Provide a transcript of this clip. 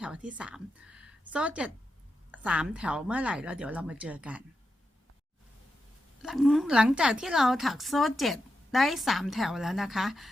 ถวที่3โซ่7 3แถวเมื่อไหร่แล้วเดี๋ยวเรามาเจอกัน หลังจากที่เราถักโซ่7ได้3แถวแล้วนะคะ